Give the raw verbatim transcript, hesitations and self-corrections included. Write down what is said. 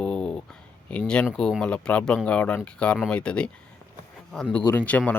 ఇంజన్కు మళ్ళీ ప్రాబ్లం కావడానికి కారణమవుతుంది. అందు గురించే మనకు.